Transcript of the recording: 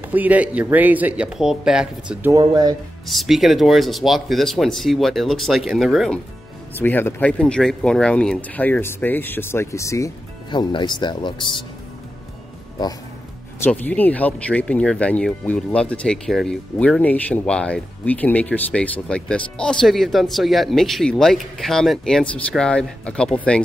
Pleat it, you raise it, you pull it back if it's a doorway. Speaking of doors, let's walk through this one and see what it looks like in the room. So we have the pipe and drape going around the entire space, just like you see. Look how nice that looks. Oh. So if you need help draping your venue, we would love to take care of you. We're nationwide. We can make your space look like this. Also, if you have done so yet, make sure you like, comment, and subscribe. A couple things.